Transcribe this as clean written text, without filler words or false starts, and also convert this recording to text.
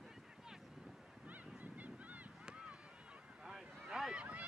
Nice, nice.